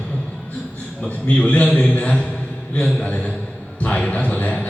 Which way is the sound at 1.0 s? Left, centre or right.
Left.